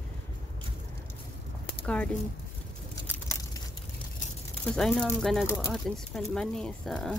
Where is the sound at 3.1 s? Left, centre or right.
Centre.